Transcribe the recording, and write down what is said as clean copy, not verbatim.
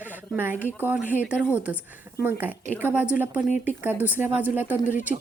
Maggi corn हे तर होतच. मग काय, एका बाजूला पनीर टिक्का, दुसऱ्या बाजूला तंदुरी.